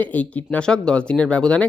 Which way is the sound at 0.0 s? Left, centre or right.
Left.